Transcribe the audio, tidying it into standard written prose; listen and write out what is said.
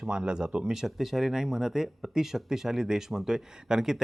मानला जातो. मी शक्तिशाली नाही म्हणत आहे, अतिशक्तिशाली देश म्हणतोय, कारण की.